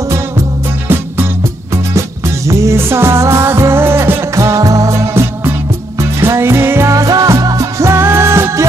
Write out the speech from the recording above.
ရေစာလာတဲ့အခါ ထိုင်နေရကလှမ်းပြ